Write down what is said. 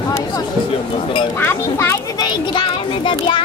Таби, хајде да играеме да.